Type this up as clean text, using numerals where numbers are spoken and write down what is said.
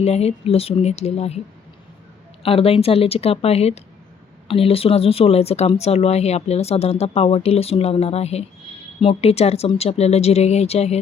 आहेत, लसूण घेतलेला आहे. अर्धा इंच आल्याचे काप आहेत आणि लसूण अजून सोलायचं काम चालू आहे. आपल्याला साधारणतः पाववाटी लसूण लागणार आहे. मोठे 4 चमचे आपल्याला जिरे घ्यायचे आहेत.